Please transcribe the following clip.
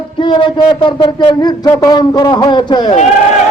আটকিয়ে রেখে তাদেরকে নির্যাতন করা হয়েছে।